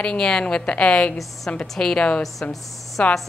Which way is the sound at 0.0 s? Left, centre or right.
Left.